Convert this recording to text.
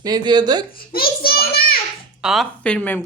Ne diyorduk? Aferin benim.